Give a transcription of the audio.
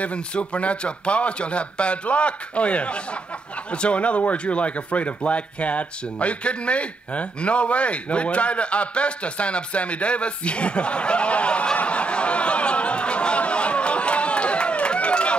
Given supernatural powers, you'll have bad luck. Oh, yes. But so, in other words, you're like afraid of black cats and... Are you kidding me? Huh? No way. We No way? tried our best to sign up Sammy Davis.